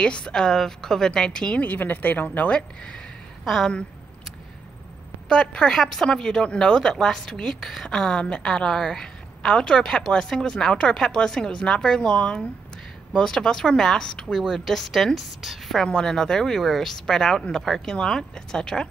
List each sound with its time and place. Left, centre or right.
0.0 s speech: left
0.4 s speech: centre
1.6 s speech: left
2.5 s speech: left
5.3 s a woman's voice: left
8.2 s a woman's voice: left
13.2 s speech: left
14.5 s a woman's voice: centre
15.1 s a woman's voice: centre
15.9 s speech: left
16.6 s a woman's voice: centre
16.9 s speech: centre